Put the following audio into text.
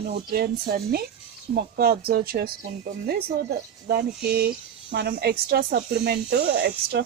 Nutrients అన్నీ మొక్క observe చేసుకుంటుంది. సో దానికి మనం extra supplement, extra.